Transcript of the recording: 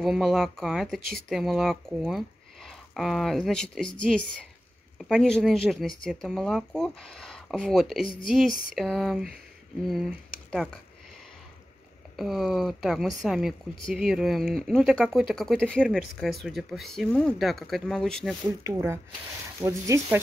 Молока, это чистое молоко. Значит, здесь пониженной жирности это молоко. Вот здесь так, мы сами культивируем. Ну, это какое-то фермерское, судя по всему. Да, какая-то молочная культура. Вот здесь.